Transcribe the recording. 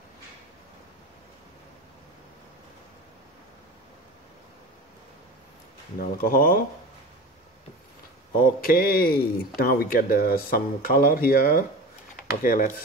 And alcohol. Okay, now we get some color here. Okay, let's